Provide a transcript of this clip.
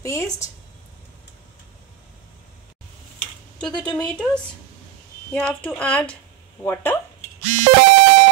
Paste. To the tomatoes, you have to add water.